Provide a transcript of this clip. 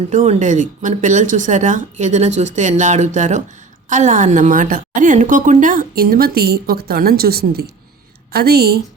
అంటూ ఉండేది. మన పిల్లలు చూసారా, ఏదైనా చూస్తే ఎలా అడుగుతారో అలా అన్నమాట. అని అనుకోకుండా ఇందుమతి ఒక తొండం చూసింది. అది.